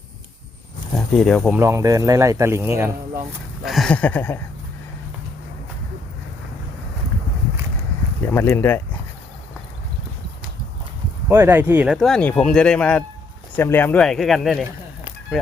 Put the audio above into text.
อ่ะพี่เดี๋ยวผมลองเดินไล่ๆตะลิ่งนี่กัน ลอง เดี๋ยวมาเล่นด้วย โอ้ยได้ที่แล้วตัวนี่ผมจะได้มาเสียมแรมด้วยคือกันด้วยนี่